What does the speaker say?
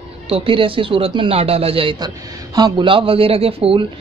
तो फिर ऐसी सूरत में ना डाला जाए इतर। हाँ, गुलाब वगैरह के फूल।